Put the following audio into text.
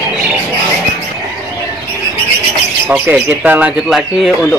Oke, kita lanjut lagi untuk